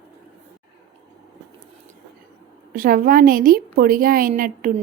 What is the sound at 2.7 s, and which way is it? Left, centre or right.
A woman's voice, right.